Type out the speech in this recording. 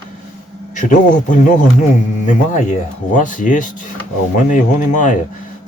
Чудового пального, ну, немає. У вас є, а у мене його немає.